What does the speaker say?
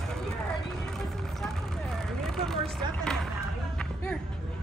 Here, I need you to put some stuff in there. You need to put more stuff in it, Maddie. Here.